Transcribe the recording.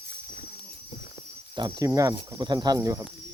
ตามทีมงานครับท่านอยู่ครับ